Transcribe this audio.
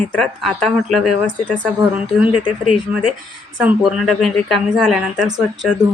तर आता म्हटलं व्यवस्थित असा भरून ठेवून देते फ्रीजमध्ये. संपूर्ण डबे रिकामी झाल्यानंतर स्वच्छ धुवून.